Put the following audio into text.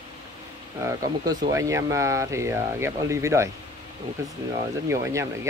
Có một cơ số anh em thì ghép âm ly với đẩy, rất nhiều anh em lại ghép.